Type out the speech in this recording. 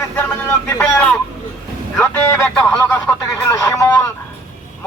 চেয়ারম্যানের লোক, ডিপির লোক। লতিফ একটা ভালো কাজ করতে গেছিল, শিমুল।